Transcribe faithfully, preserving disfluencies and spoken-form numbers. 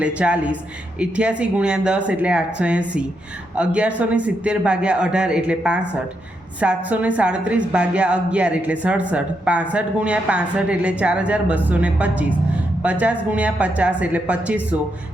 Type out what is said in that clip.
એટલે ચાલીસ, અઠ્યાસી ગુણ્યા દસ એટલે આઠસો એંસી, અગિયારસો ને સિત્તેર ભાગ્યા અઢાર એટલે પાસઠ, સાતસો ને સાડત્રીસ ભાગ્યા અગિયાર એટલે સડસઠ, પાસઠ ગુણ્યા પાસઠ એટલે ચાર હજાર બસો ને પચીસ, પચાસ ગુણ્યા પચાસ એટલે પચીસો.